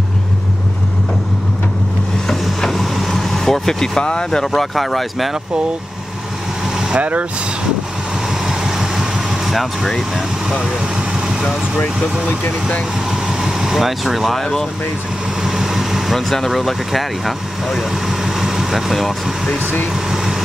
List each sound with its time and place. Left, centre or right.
2.2 s vehicle: centre
4.6 s speech: centre
7.0 s speech: right
8.3 s vehicle: centre
9.5 s speech: centre
11.1 s vehicle: centre
12.3 s speech: left
13.1 s vehicle: centre
14.4 s speech: centre
15.4 s speech: centre
19.9 s vehicle: centre